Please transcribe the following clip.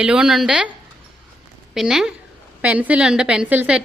ബലൂണുണ്ട്, പിന്നെ പെൻസിലുണ്ട്, pencil set.